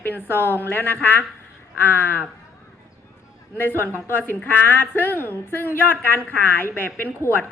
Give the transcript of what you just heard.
เป็นซองแล้วนะคะ ในส่วนของตัวสินค้าซึ่งยอดการขายแบบเป็นขวด